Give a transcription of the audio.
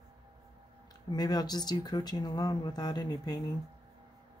Maybe I'll just do coaching alone without any painting.